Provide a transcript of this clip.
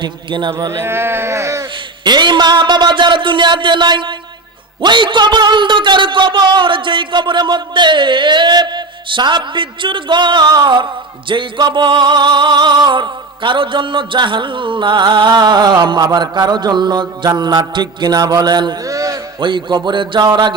ঠিক কিনা বলেন? এই মা বাবা যারা দুনিয়াতে নাই, ওই কবর অন্ধকার কবর, যেই কবরের মধ্যে সাপ বিচ্ছুর ঘর, যেই কবর কারো জন্য জাহান্নাম, আবার কারো জন্য জান্নাত, ঠিক কিনা বলেন? ওই কবরে যাওয়ার আগে।